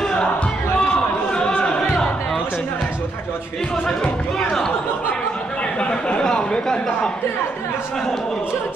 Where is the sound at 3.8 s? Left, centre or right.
Centre.